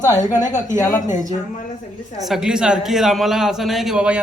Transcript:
आहे का नाही का की यालाच न्यायचे? आम्हाला सगळी सगळी सारखी आहेत. आम्हाला असं नाही की बाबा.